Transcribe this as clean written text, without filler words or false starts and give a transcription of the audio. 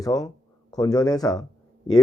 건전회사.